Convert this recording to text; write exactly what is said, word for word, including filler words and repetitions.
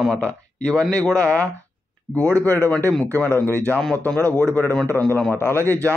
అన్నమాట. ఇవన్నీ కూడా ఓడిపోయడం అంటే ముఖ్యమైన రంగులు. ఈ జామ మొత్తం కూడా ఓడిపోయడం అంటే రంగులు అన్నమాట. అలాగే జామ.